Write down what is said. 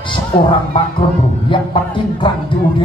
Seorang Makron bro yang metingkrang di.